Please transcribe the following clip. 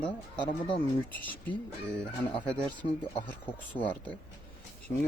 Arabada müthiş bir hani affedersiniz bir ahır kokusu vardı. Şimdi